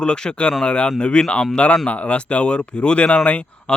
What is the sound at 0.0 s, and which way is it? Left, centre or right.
Speech, centre.